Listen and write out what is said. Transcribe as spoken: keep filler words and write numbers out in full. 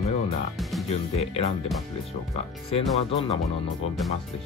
のような基準で選んでますでしょうか。性能はどんなものを望んでますでしょうか。